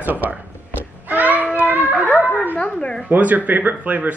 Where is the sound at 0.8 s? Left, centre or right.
Right.